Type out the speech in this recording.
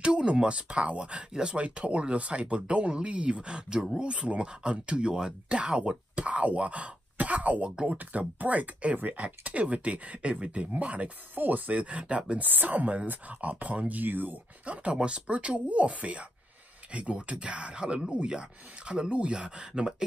Dunamis power. That's why he told the disciples, don't leave Jerusalem until you are endowed with power. Power, glory to break every activity, every demonic forces that have been summoned upon you. I'm talking about spiritual warfare. Hey, glory to God. Hallelujah. Hallelujah. Number